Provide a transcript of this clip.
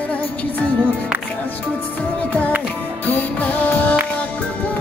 ない傷を優しく包みたい。こんなこと。